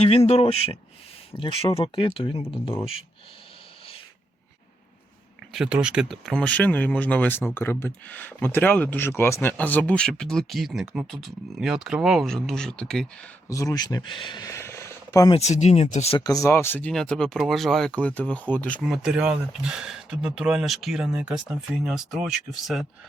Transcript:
І він дорожчий. Якщо роки, то він буде дорожчий. Ще трошки про машину, і можна висновки робити. Матеріали дуже класні, а забув ще підлокітник. Ну, тут я відкривав вже, дуже такий зручний. Пам'ять сидіння, ти все казав, сидіння тебе проважає, коли ти виходиш. Матеріали, тут натуральна шкіра, не якась там фігня, строчки, все.